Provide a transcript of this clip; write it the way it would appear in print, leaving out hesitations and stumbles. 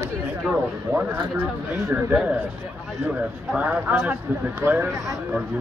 And girls 100-meter dash. You have 5 minutes to declare or you